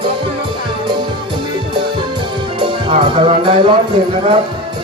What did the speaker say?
กำลังได้รอบหนึ่งนะครับ